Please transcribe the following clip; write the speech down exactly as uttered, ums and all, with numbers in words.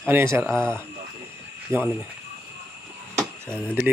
Ano yan, sir? Ah, yung ano niya. So,